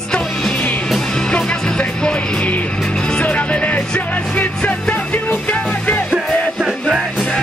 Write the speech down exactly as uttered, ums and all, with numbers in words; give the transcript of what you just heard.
Stojí, kouká se bojí, Zora vede železnice, tam ti ukáže, kde je ten večer.